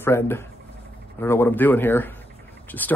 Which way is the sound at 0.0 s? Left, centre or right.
Centre.